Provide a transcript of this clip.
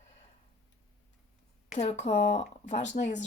Tylko ważne jest,